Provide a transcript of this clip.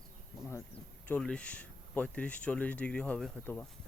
মনে হয় 40, 35, 40 ডিগ্রি হবে হয়তোবা।